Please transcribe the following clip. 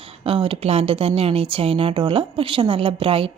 ഒരു പ്ലാന്റ് തന്നെയാണ് ഈ ചൈന ഡോൾ. പക്ഷെ നല്ല ബ്രൈറ്റ്.